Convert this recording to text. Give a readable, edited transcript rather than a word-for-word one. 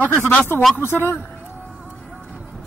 Okay, so that's the Welcome Center?